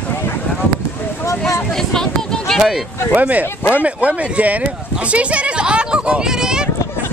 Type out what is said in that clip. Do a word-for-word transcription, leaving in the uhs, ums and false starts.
Is Uncle gonna get Hey, wait a minute, wait a minute, wait a minute, Janet. She said his uncle gonna get in.